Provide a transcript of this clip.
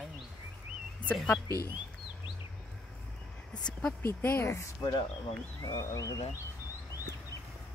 It's a puppy. It's a puppy there. Spread out over there.